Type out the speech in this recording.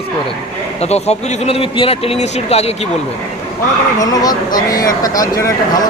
করে থাকি। তা তো সব কিছু শুনে তুমি PNR training ইনস্টিটিউটকে আজকে কী বলবে? অনেক অনেক ধন্যবাদ। আমি একটা কাজ ছেড়ে একটা ভালো।